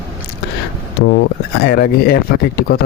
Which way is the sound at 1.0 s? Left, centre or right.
Left.